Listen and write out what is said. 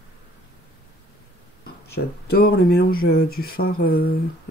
J'adore le mélange du fard.